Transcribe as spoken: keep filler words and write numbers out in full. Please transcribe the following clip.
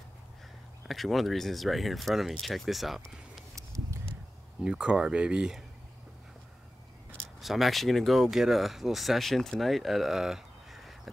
Actually, one of the reasons is right here in front of me. Check this out. New car, baby. So I'm actually gonna go get a little session tonight at, uh, at